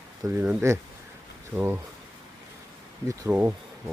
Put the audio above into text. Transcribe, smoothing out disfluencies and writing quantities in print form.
들리는데 저 밑으로.